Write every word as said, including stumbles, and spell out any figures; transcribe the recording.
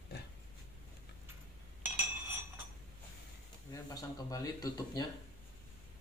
Dah. Kemudian pasang kembali tutupnya.